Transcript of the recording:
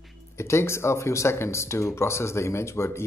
It takes a few seconds to process the image, but